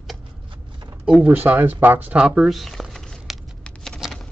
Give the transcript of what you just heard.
Oversized box toppers.